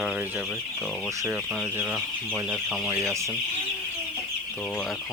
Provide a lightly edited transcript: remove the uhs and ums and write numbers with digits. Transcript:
হয়ে যাবে। তো অবশ্যই আপনারা যারা ব্রয়লার খামারি আছেন, তো এখন।